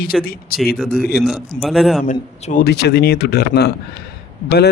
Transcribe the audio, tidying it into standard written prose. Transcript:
ഈ ചതി ചെയ്തത് എന്ന് ബലരാമൻ ചോദിച്ചതിനെ തുടർന്ന്.